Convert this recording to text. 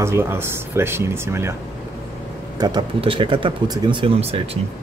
As flechinhas em cima ali, ó. Catapulta, acho que é catapulta, isso aqui não sei o nome certinho.